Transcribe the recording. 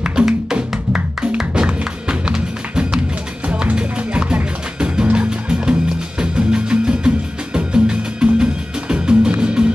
(no speech)